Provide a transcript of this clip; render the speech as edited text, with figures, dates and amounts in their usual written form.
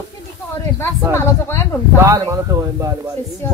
آره، بحث ملات قایم رو می‌فرمایید. بله، ملات قایم، بله، بله.